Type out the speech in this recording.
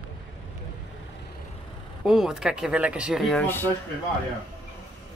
Oeh, wat kijk je weer lekker serieus. Dat is waar, ja.